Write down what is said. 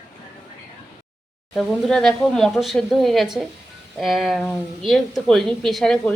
তা বন্ধুরা দেখো মটর সেদ্ধ হয়ে গেছে। ইয়ে তো করিনি, প্রেশারে করি।